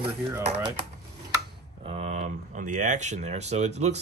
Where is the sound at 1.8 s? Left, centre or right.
Right.